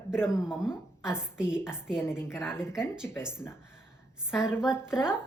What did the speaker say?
బ్రహ్మం అస్తి. అస్తి అనేది ఇంకా రాలేదు కానీ చెప్పేస్తున్నా. సర్వత్ర.